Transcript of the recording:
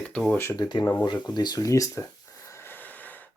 Того, що дитина може кудись улізти.